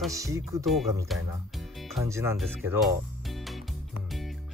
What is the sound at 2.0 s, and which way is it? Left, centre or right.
Speech, centre.